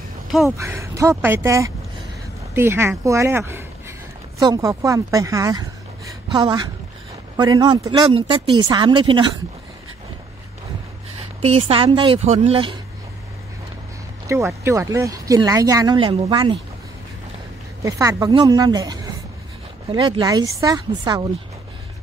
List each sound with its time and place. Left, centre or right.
0.5 s speech: centre
11.4 s speech: right
14.2 s speech: centre
17.8 s speech: centre